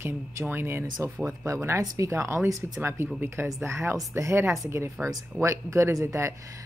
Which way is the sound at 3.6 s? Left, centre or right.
Right.